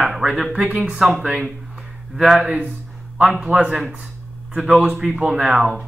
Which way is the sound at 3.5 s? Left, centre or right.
Right.